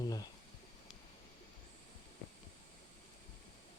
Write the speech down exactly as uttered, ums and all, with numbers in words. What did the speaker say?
Na.